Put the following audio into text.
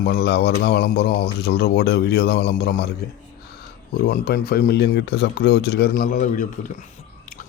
பண்ணல. அவர் தான் விளம்பரம். அவர் சொல்கிற போட வீடியோ தான் விளம்பரமாக இருக்குது. ஒரு 1.5 மில்லியன் கிட்ட சப்ஸ்கிரைப் வச்சுருக்காரு. நல்லா தான் வீடியோ போகுது.